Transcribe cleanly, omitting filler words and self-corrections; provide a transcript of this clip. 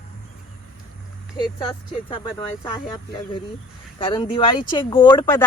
ठेचाच ठेचा बनवायचा आहे आपल्या घरी, कारण दिवाळीचे गोड पदार्थ.